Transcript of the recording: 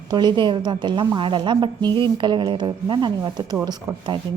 ತೊಳಿದೇ ಇರೋದು ಅದೆಲ್ಲ ಮಾಡಲ್ಲ. ಬಟ್ ನೀರಿನ ಕಲೆಗಳಿರೋದ್ರಿಂದ ನಾನು ಇವತ್ತು ತೋರಿಸ್ಕೊಡ್ತಾ ಇದ್ದೀನಿ.